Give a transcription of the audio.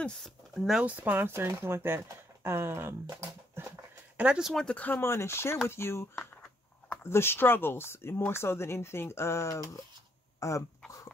No sponsor or anything like that. And I just want to come on and share with you the struggles more so than anything of